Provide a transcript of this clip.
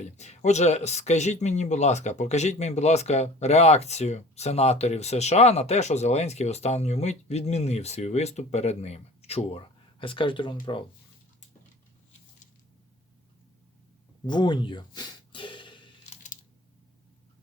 Отже, скажіть мені, будь ласка, покажіть мені, будь ласка, реакцію сенаторів США на те, що Зеленський в останню мить відмінив свій виступ перед ними вчора. Хай скажуть ровно правду. Вуньо.